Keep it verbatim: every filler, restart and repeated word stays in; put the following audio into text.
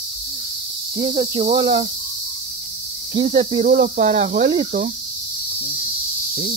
quince chibolas, quince pirulos para Joelito. Sí.